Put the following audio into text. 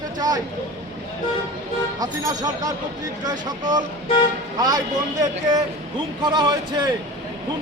চাই, হাসিনা সরকার কর্তৃক যে সকল ভাই বোনদেরকে গুম করা হয়েছে, খুন।